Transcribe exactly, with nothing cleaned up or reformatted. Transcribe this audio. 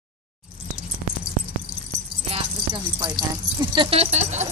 Yeah, this is gonna be playtime.